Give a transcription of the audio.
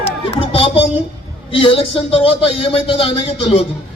ఇప్పుడు పాపం ఈ ఎలక్షన్ తర్వాత ఏమైతుంది ఆయనకే తెలియదు.